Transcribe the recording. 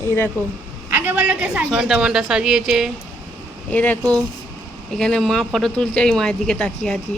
এই দেখো আগে বলো কে সাজিয়েছে। সন্টা মন্টা সাজিয়েছে। এই দেখো এখানে মা ফটো তুলছে, এই মায়ের দিকে তাকিয়ে আছি।